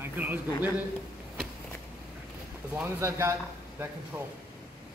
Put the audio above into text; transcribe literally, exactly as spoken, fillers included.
I can always go with it, as long as I've got that control.